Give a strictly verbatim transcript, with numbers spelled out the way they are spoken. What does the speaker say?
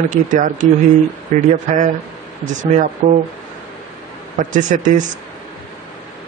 की तैयार की हुई पीडीएफ है, जिसमें आपको पच्चीस से तीस।